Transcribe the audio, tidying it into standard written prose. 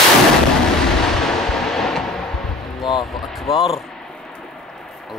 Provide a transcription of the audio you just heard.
الله أكبر.